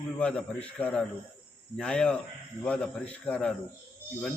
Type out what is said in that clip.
వివాద పరిష్కారాలు, న్యాయ వివాద పరిష్కారాలు ఇవన్నీ.